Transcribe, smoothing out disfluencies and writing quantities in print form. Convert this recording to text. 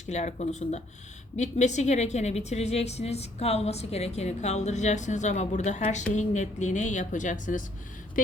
İlişkiler konusunda. Bitmesi gerekeni bitireceksiniz, kalması gerekeni kaldıracaksınız ama burada her şeyin netliğini yapacaksınız.